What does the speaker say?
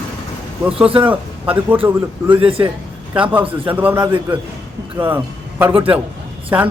వస్తూనే 10 కోట్లు విలువ చేసే camp office Chandrababu Naidu పడగొట్టావు. Sand.